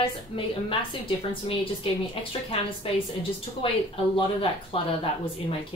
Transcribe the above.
Made a massive difference for me. It just gave me extra counter space and just took away a lot of that clutter that was in my kitchen.